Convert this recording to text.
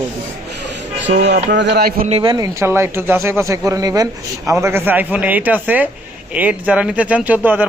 So আপনারা যারা iPhone নেবেন, ইনশাল্লাহ একটু যাচাই বাছাই করে নেবেন। আমাদের কাছে আইফোন 8 আছে। 8 যারা নিতে চান, 14,000।